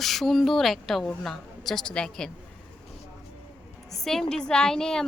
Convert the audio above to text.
সুন্দর একটা ওড়না, জাস্ট দেখেন। সেম ডিজাইনে।